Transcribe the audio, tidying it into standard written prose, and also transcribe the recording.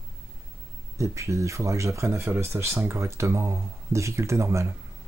Et puis il faudra que j'apprenne à faire le stage 5 correctement en difficulté normale.